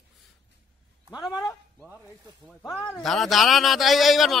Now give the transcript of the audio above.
মারো মারো। দাঁড়া দাঁড়া না, এইবার।